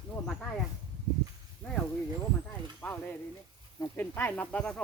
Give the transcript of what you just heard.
นู่นมาใต้อะ ไม่เอาวิดีโอมาใต้เป้าเลยทีนี้น้องเป็นใต้นับบัตร